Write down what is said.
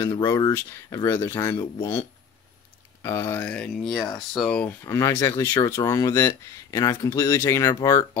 The rotors. Every other time it won't. And yeah, so I'm not exactly sure what's wrong with it, and I've completely taken it apart.